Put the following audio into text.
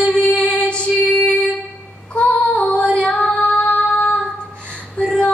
Свечи корят.